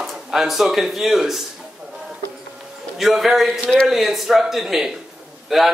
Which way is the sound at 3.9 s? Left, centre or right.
Centre.